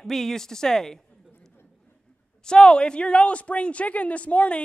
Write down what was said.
B used to say. So if you're no spring chicken this morning,